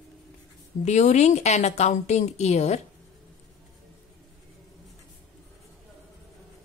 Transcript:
During an accounting year.